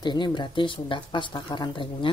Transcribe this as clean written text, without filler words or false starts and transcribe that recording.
Ini berarti sudah pas takaran terigunya.